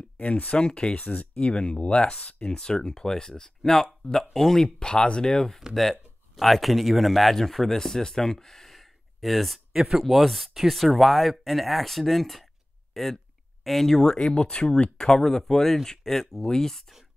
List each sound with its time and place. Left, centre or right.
0.2 s speech: left
0.6 s speech: centre
4.7 s speech: centre
5.8 s speech: centre
14.1 s speech: centre